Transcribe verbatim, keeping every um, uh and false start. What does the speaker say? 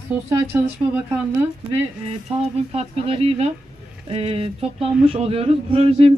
Sosyal Çalışma Bakanlığı ve e, T A B'ın katkılarıyla e, toplanmış oluyoruz. Projemiz